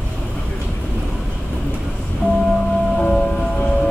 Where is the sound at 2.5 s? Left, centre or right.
Centre.